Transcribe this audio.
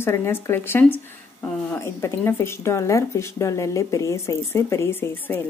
Saranya's collections. இது பார்த்தீங்கன்னா fish dollar. Fish டாலர்லேயே பெரிய சைஸு. பெரிய சைஸு.